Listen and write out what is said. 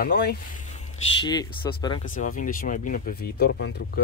Noi și să sperăm că se va vinde și mai bine pe viitor, pentru că